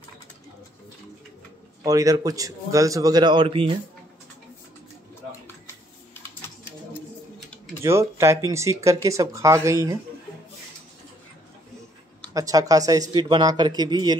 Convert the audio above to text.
और इधर कुछ गर्ल्स वगैरह और भी हैं जो टाइपिंग सीख करके सब खा गई हैं। अच्छा खासा स्पीड बना करके भी ये।